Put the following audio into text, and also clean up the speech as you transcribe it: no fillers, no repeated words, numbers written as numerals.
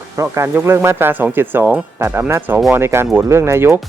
เพราะการยกเลิกมาตรา 272 ตัดอำนาจสวในการโหวตเลือกนายก